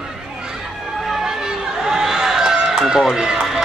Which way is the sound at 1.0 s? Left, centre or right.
Centre.